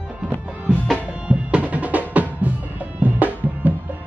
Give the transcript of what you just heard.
(no speech)